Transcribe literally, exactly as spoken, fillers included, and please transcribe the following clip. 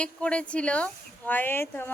করেছিল ভয়ে তোমার।